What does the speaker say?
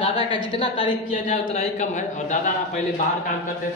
दादा का जितना तारीफ किया जाए उतना ही कम है। और दादा पहले बाहर काम करते।